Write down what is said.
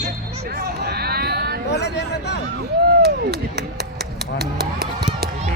One.